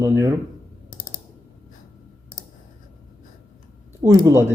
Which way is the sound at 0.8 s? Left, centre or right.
Left.